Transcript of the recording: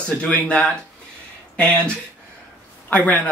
Of doing that, and I ran